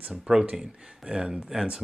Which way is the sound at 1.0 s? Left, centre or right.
Right.